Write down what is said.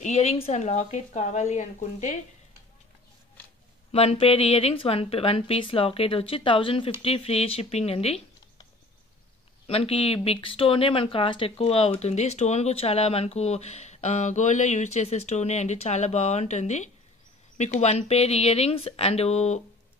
Ear rings and locket కావాలి అనుకుంటే one pair earrings, one piece locket వచ్చి 1050 free shipping అండి. మనకి బిగ్ స్టోనే మన కాస్ట్ ఎక్కువ అవుతుంది. స్టోన్ కూడా చాలా మనకు గోల్డ్లో యూజ్ చేసే స్టోనే అండి, చాలా బాగుంటుంది. మీకు one pair earrings and.